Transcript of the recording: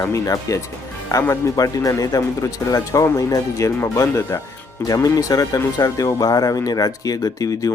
જામીન આપ્યા છે. આમ આદમી પાર્ટીના નેતા મિત્રો છેલ્લા 6 મહિનાથી જેલમાં બંધ હતા. જામીનની શરત અનુસાર તેઓ બહાર આવીને રાજકીય ગતિવિધિઓ.